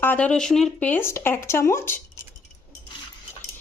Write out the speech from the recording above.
আদা রসুনের পেস্ট 1 চামচ।